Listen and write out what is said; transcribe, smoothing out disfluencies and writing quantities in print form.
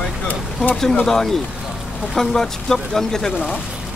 통합진보당이 북한과 직접 연계되거나.